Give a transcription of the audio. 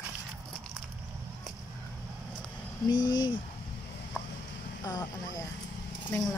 มี อะไรอะ แมง